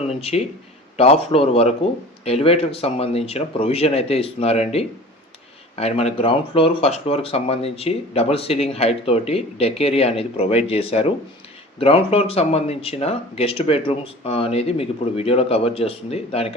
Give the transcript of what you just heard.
నుంచి top floor వరకు ఎలివేటర్కి సంబంధించిన ప్రొవిజన్ అయితే ఇస్తున్నారండి. అండ్ మన ground floor, first ఫ్లోర్కి సంబంధించి double ceiling height తోటి డెక్ ఏరియా అనేది ప్రొవైడ్ చేశారు. గ్రౌండ్ ఫ్లోర్కి సంబంధించిన గెస్ట్ బెడ్రూమ్స్ అనేది మీకు ఇప్పుడు వీడియోలో కవర్ చేస్తుంది. దానికి.